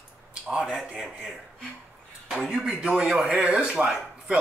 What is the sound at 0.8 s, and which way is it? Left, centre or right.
Speech, centre.